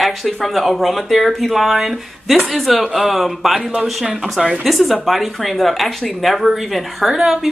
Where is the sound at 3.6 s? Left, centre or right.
Right.